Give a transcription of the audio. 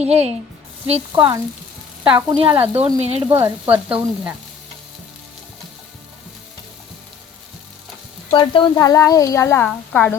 हे sweet corn टाकून याला 2 मिनिटभर परतवून घ्या. परतवून झाला आहे, याला काढून.